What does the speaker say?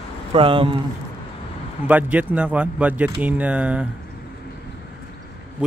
From budget na kwan, budget in.